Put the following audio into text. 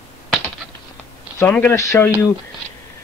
So I'm going to show you.